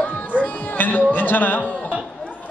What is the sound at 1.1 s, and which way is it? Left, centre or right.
Speech, left.